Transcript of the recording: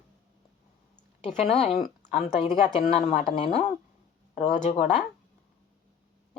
Tiffin అంత ఇదిగా తిన్నానమాట నేను రోజు కూడా.